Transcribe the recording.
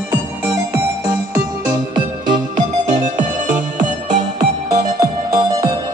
(no speech)